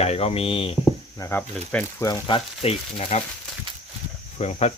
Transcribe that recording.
ญ่ก็มีนะครับ หรือเป็นเฟืองพลาสติกนะครับ เฟืองพลาส